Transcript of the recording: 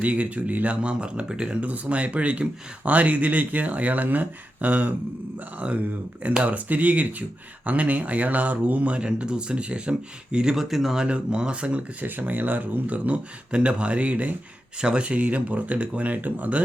സ്ഥിരീകരിച്ചു. ലീലാമ്മ മരണപ്പെട്ടു. 2 ദിവസമായപ്പോഴേക്കും ആ രീതിയിലേക്ക് അയാളങ്ങ് എന്താ പറയുക, സ്ഥിരീകരിച്ചു. അങ്ങനെ അയാൾ ആ റൂം 2 ദിവസത്തിന് ശേഷം, 24 മാസങ്ങൾക്ക് ശേഷം അയാൾ ആ റൂം തുറന്നു. തന്റെ ഭാര്യയുടെ ശവശരീരം പുറത്തെടുക്കുവാനായിട്ടും അത്.